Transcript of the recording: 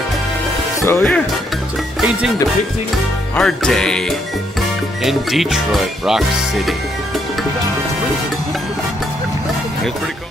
So yeah, it's a painting depicting our day in Detroit Rock City. It's pretty cool.